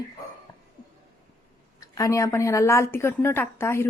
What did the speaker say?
आणि आपण ह्याला लाल तिखट न टाकता हिरवी.